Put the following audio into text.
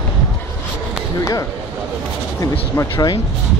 Here we go. I think this is my train.